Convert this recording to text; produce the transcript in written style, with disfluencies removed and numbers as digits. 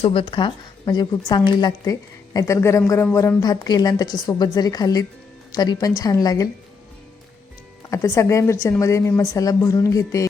सोबत खा, म्हणजे खूप चांगली लागते. नाहीतर गरम गरम वरण भात केला आणि त्याच्यासोबत जरी खाल्ली तरी पण छान लागेल. आता सगळ्या मिरच्यांमध्ये मी मसाला भरून घेते.